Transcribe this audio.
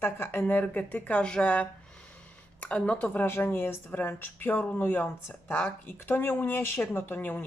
Taka energetyka, że no to wrażenie jest wręcz piorunujące, tak? I kto nie uniesie, no to nie uniesie.